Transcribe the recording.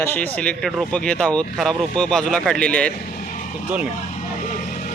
अशी सिलेक्टेड रोपं घेत आहोत. खराब रोपं बाजूला काढलेली आहेत. एक 2 मिनिट.